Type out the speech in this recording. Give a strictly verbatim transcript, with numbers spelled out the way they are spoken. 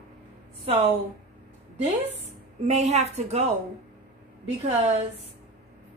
So this may have to go because